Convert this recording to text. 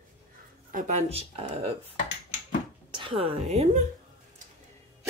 A bunch of thyme.